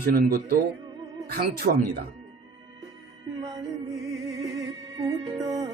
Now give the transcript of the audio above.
보시는 것도 강추합니다.